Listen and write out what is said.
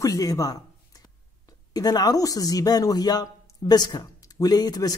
كل عبارة. إذا عروس الزيبان وهي بسكرة، ولاية بسكرة.